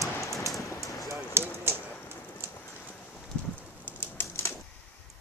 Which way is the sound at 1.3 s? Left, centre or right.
Right.